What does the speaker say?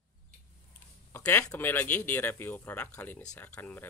Oke, kembali lagi di review produk. Kali ini saya akan mereview.